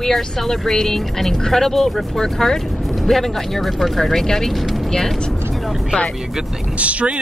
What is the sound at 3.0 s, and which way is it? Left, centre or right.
Music, centre.